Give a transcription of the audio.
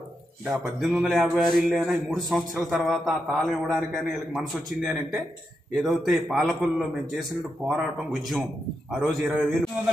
అంటే ఆ 1856 ఇల్లు అయినా ఈ 3 సంవత్సరాల తర్వాత ఆ తాళం ఇవ్వడానికైనా వీళ్ళకి మనసు వచ్చింది అని అంటే, ఏదైతే పాలకుల్లో మేము చేసిన పోరాటం ఉద్యమం ఆ రోజు 20,000.